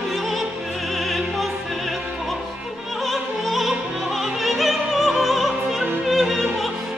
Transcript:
(no speech)